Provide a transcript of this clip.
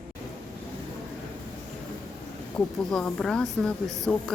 Куполообразна висока.